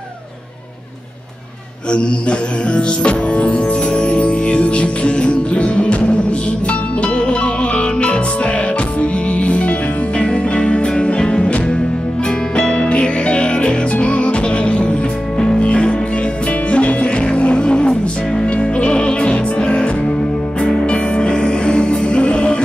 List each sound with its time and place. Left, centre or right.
1.9 s music: left